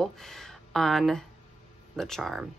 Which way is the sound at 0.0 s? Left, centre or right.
Centre.